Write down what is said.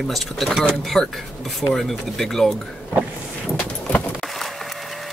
I must put the car in park before I move the big log.